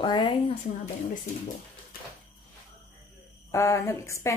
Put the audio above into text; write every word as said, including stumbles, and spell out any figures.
Ay, nasa nga ba yung resibo? Uh, nag-expend.